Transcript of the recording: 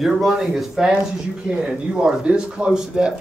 You're running as fast as you can, and you are this close to that.